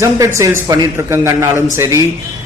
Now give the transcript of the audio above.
exempted sales பண்ணிட்டு இருக்கங்கன்னாலும் சரி,